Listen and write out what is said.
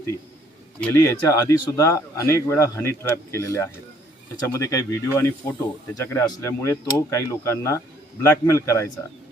गेली याच्या आधीसुद्धा अनेक वेळा हनी ट्रॅप केलेले आहेत. त्याच्यामध्ये काही व्हिडिओ आणि फोटो त्याच्याकडे असल्यामुळे तो काही लोकांना ब्लॅकमेल करायचा.